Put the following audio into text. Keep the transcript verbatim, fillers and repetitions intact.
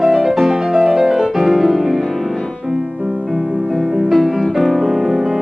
(no speech)